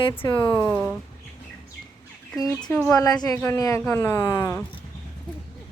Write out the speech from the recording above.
কিছু বলা শেখনি এখনো।